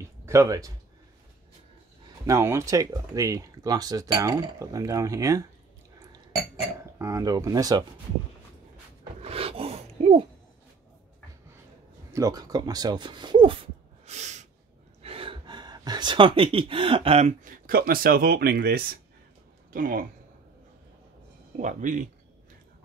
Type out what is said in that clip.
Covered. Now I'm going to take the glasses down, put them down here, and open this up. Ooh. Look, I cut myself. Oof. Sorry, cut myself opening this. Don't know what really.